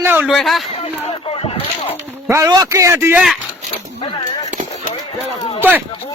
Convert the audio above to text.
နဲ့ကိုလွယ်ထားငါတို့က KNDF 对။